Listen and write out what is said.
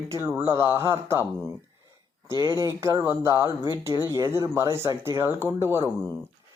வீட்டில் உள்ளதாக அர்த்தம். தேனீக்கள் வந்தால் வீட்டில் எதிர்மறை சக்திகள் கொண்டு வரும்.